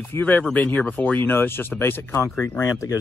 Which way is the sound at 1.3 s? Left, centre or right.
Left.